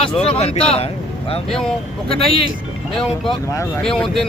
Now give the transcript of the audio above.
రాష్ట్రం అంతా మేము ఒకటయ్యి మేము దీన్ని.